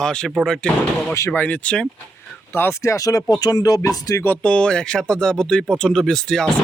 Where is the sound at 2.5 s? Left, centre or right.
Left.